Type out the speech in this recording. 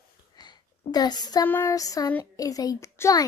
The summer sun is a giant.